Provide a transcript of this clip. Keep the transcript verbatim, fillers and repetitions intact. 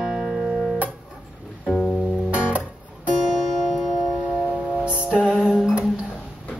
Stand.